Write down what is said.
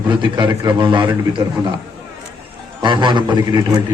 అభివృద్ధి కార్యక్రమంలో R&B తరఫున ఆహ్వానం పలికినటువంటి.